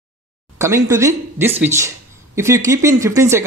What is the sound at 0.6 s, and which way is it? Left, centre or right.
Speech, centre.